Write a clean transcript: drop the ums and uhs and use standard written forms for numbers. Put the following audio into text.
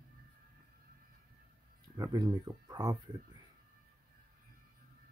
Not really make a profit.